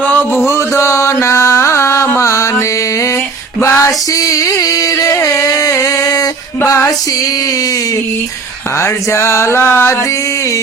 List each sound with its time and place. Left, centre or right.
0.0 s music: left
0.4 s mantra: left
3.6 s a sound: left
4.2 s music: left
6.7 s female singing: left
8.8 s mantra: left
9.6 s music: left